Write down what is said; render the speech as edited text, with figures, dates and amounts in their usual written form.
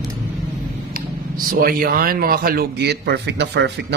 So ayan mga kalugit, perfect na perfect na.